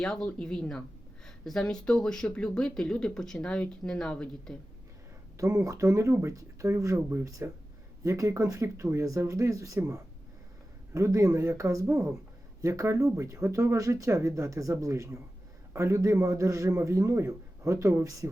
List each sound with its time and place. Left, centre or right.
0.0 s a woman's voice: centre
5.4 s a man's voice: right
10.9 s a man's voice: right